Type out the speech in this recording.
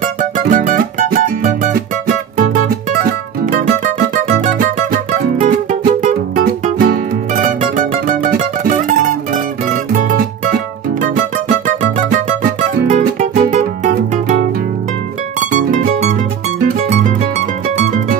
(no speech)